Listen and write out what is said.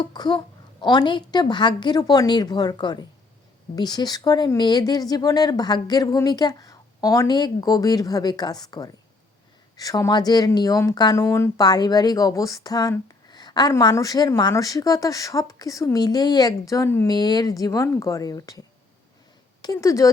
দুঃখ অনেকটা ভাগ্যের উপর নির্ভর করে। বিশেষ করে মেয়েদের জীবনের ভাগ্যের ভূমিকা অনেক গভীরভাবে কাজ করে। সমাজের নিয়মকানুন, পারিবারিক অবস্থান আর মানুষের মানসিকতা সব কিছু মিলেই একজন মেয়ের জীবন গড়ে ওঠে। কিন্তু।